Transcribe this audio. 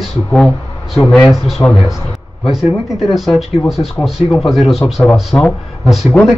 Isso com seu mestre e sua mestra. Vai ser muito interessante que vocês consigam fazer essa observação na segunda.